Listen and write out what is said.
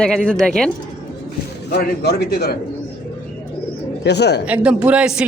দেখা দিতে দেখেন। ধরেন, ঘরের ভিতরে ধরেন, ঠিক আছে? একদম পুরাই।